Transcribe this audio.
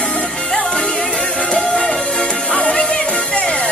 Fell on you. A wicked spell.